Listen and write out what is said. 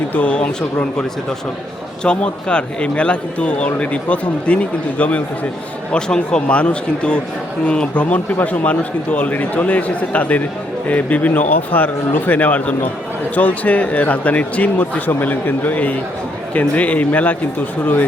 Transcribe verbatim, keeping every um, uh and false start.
কিন্তু অংশগ্রহণ করেছে। দর্শক, চমৎকার এই মেলা কিন্তু অলরেডি প্রথম দিনই কিন্তু জমে উঠেছে। অসংখ্য মানুষ কিন্তু উম, ভ্রমণ পিপাসু মানুষ কিন্তু অলরেডি চলে এসেছে তাদের এ, বিভিন্ন অফার লুফে নেওয়ার জন্য। চলছে এ, রাজধানীর চীন মৈত্রী সম্মেলন কেন্দ্র, এই কেন্দ্রে এই মেলা কিন্তু শুরু হয়েছে।